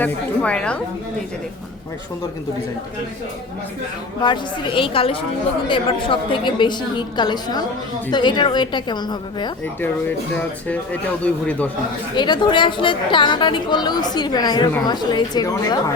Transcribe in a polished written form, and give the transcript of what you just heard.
খুব ভাইরাল। এই যে দেখুন, অনেক সুন্দর কিন্তু ডিজাইনটা। ভার্সেসির এই কালেকশনগুলো কিন্তু এবার সব থেকে বেশি হিট কালেকশন। তো এটার ওয়েটটা কেমন হবে ভাইয়া? এটার ওয়েটটা আছে, এটাও 2 ভরি 10 আনা। এটা ধরে আসলে টানাটানি করলেও ছিঁড়বে না এরকম আসলে এই চেনগুলো।